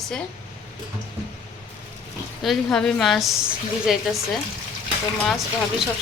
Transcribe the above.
তো ভাবি মাছ ভিজাইতেছে। তো মাছ ভাবি সব।